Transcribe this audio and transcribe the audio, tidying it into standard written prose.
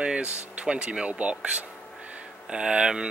Is 20mm box.